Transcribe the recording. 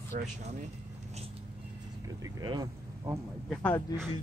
Fresh honey. It's good to go. Oh my god, dude.